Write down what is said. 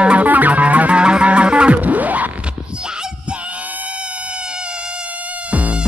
(no speech)